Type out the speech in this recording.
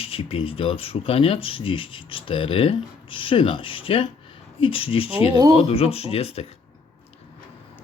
35 do odszukania, 34, 13 i 31. O, dużo trzydziestek.